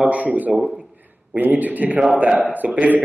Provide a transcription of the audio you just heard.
Not true. So we need to take care of that. So basically,